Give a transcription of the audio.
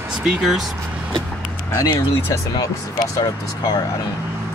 Speakers, I didn't really test them out because if I start up this car, I don't.